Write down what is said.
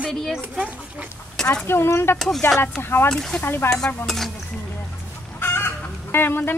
বেরিয়ে এসছে। আজকে উনুনটা খুব জ্বালাচ্ছে, হাওয়া দিচ্ছে, খালি বারবার বন্ধ হয়ে যাচ্ছে, নিভে যাচ্ছে। এর মধ্যে।